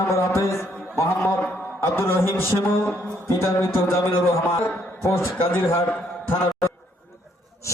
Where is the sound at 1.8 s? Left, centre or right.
Left.